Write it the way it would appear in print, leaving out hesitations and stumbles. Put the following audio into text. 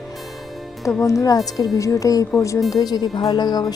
তো বন্ধুরা, আজকের ভিডিওটা এই পর্যন্তই। যদি ভালো লাগে অবশ্যই।